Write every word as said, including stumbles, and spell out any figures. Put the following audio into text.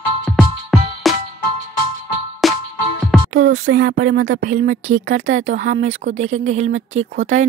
तो दोस्तों यहाँ पर मतलब हेलमेट ठीक करता है, तो हम इसको देखेंगे हेलमेट ठीक होता है।